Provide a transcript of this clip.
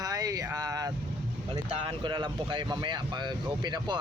At balitaan ko na lang po kayo mamaya pag open na po.